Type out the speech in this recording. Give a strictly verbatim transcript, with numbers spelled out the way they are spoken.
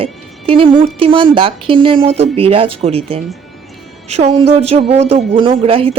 তিনি মূর্তিমান দাক্ষিণ্যের মতো বিরাজ করিতেন। সৌন্দর্যবোধ ও গুণগ্রাহিতা।